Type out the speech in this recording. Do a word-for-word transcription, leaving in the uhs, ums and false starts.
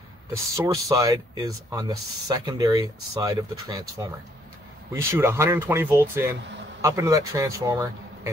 The source side is on the secondary side of the transformer. We shoot a hundred twenty volts in, up into that transformer, and